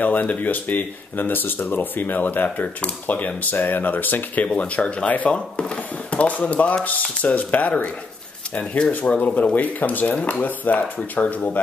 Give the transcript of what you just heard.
End of USB, and then this is the little female adapter to plug in, say, another sync cable and charge an iPhone. Also in the box, it says battery. And here's where a little bit of weight comes in with that rechargeable battery.